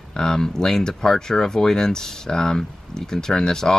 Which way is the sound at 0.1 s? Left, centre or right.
Left.